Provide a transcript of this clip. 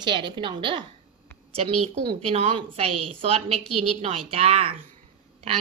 แชร์เด้อพี่น้องเด้อ จะมีกุ้งพี่น้อง ใส่ซอสแม็กกี้นิดหน่อยจ้า ทาง